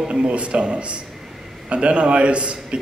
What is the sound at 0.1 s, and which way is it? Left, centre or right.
A man's voice, right.